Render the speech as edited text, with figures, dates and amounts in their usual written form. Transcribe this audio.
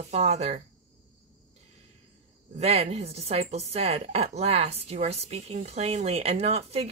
Father. Then his disciples said, "At last you are speaking plainly and not